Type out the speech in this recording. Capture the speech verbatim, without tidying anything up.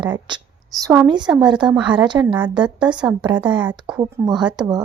महाराज. स्वामी समर्थ महाराजांना दत्त संप्रदायात खूप महत्त्व.